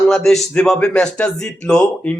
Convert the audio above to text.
বাংলাদেশ যেভাবে ম্যাচটা জিতলো।